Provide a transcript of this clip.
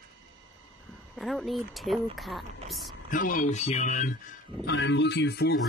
I don't need two cups. Hello, human. I'm looking forward.